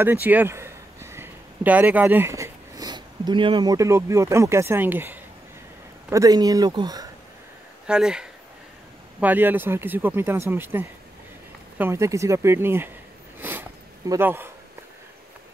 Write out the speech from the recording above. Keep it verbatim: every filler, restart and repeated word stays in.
दें chair direct आ जाए। दुनिया में मोटे लोग भी होते हैं, वो कैसे आएंगे पता ही नहीं इन लोगों को। साले बाली वाले हर किसी को अपनी तरह समझते हैं, समझते हैं किसी का पेट नहीं है। बताओ।